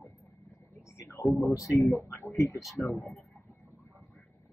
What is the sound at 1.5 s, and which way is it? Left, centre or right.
Speech, left.